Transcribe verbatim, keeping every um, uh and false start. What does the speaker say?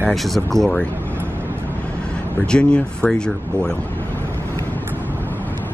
Ashes of Glory. Virginia Fraser Boyle.